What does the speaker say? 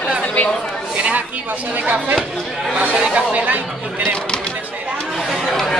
Tienes aquí base de café light y crema.